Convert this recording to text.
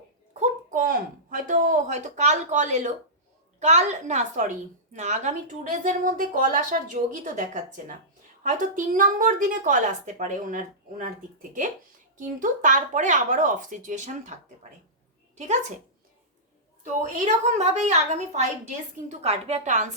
খুব কম, হয়তো কাল কল এলো, কাল না সরি না, আগামী 2 ডেজের মধ্যে কল আসার যোগই তো দেখাচ্ছে না, হয়তো 3 নম্বর দিনে কল আসতে পারে ওনার দিক থেকে, কিন্তু তারপরে আবারও অফ সিচুয়েশান থাকতে পারে, ঠিক আছে? তো এইরকমভাবেই আগামী 5 ডেজ কিন্তু কাটবে একটা।